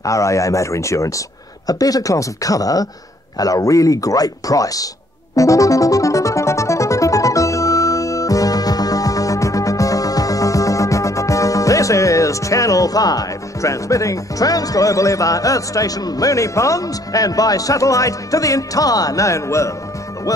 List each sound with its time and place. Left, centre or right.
0.0 s speech: left
1.7 s a man's voice: left
5.3 s music: left
20.3 s a man's voice: left